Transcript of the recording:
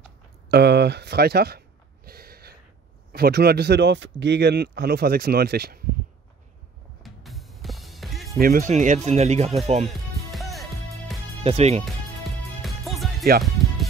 Freitag. Fortuna Düsseldorf gegen Hannover 96. Wir müssen jetzt in der Liga performen. Deswegen. Ja.